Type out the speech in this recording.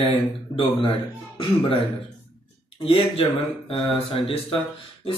डोबराइनर, ये एक German scientist था।